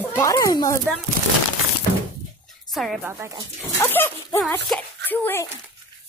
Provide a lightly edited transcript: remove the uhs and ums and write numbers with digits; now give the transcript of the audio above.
Bottom of them. Sorry about that, guys. Okay, then let's get to it.